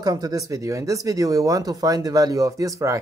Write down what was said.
Welcome to this video. In this video we want to find the value of this fraction.